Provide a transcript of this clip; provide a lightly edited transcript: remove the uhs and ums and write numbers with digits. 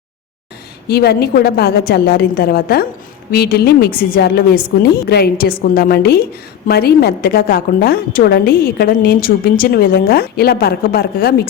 ఇవన్నీ కూడా బాగా చల్లారిన తర్వాత వీటిల్ని మిక్సీ జార్లో వేసుకుని గ్రైండ్ చేసుకుందామండి. మరీ మెత్తగా కాకుండా చూడండి, ఇక్కడ నేను చూపించిన విధంగా ఇలా బరక బరకగా మిక్సీ.